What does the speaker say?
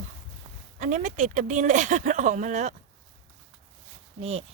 อันนี้ไม่ติดกับดินเลย มันออกมาแล้ว นี่